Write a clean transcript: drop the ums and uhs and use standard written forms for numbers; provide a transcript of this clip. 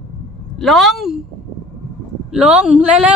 ลง ลงเร็วๆ